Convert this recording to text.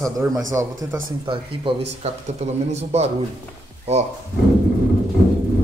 Mas ó, vou tentar sentar aqui pra ver se capta pelo menos o barulho. Ó.